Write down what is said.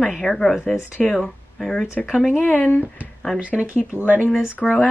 My hair growth is too. My roots are coming in. I'm just gonna keep letting this grow.